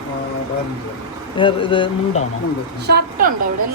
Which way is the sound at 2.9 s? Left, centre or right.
Right.